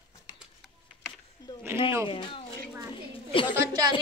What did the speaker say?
नहीं गया।